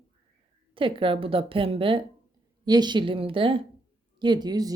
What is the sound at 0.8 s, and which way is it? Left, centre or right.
A woman's voice, right.